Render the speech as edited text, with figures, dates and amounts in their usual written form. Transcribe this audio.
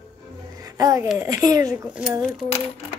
Okay, here's another quarter.